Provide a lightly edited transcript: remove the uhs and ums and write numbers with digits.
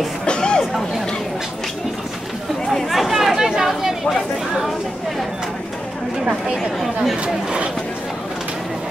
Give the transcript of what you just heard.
你把黑的口罩。